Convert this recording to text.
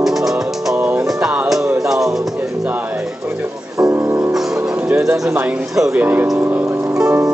从大二到现在，我觉得真是蛮特别的一个组合。